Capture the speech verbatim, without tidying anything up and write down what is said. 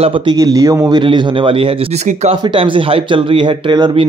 थलापति की लियो movie release होने वाली है, जिसकी काफी टाइम से हाइप चल रही है। ट्रेलर भी।